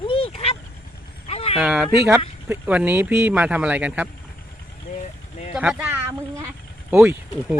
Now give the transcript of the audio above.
นี่ครับ พี่ครับวันนี้พี่มาทำอะไรกันครับ จะมาด่ามึงไง อุ้ยโอ้โห